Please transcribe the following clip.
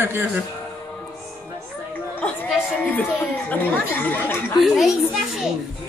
Smash it. Ready, smash it.